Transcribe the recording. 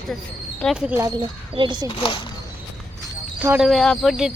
Traffic लागलं, red signal. थोडा वेळ आपण.